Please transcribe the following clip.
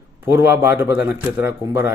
ಪೂರ್ವ ಭಾದ್ರಪದ ನಕ್ಷತ್ರ, ಕುಂಭರಾಶಿ.